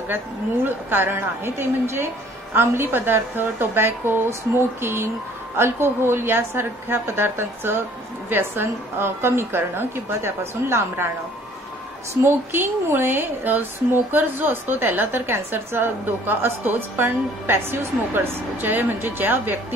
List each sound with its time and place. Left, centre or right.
0.7 s speech: right
12.1 s speech: right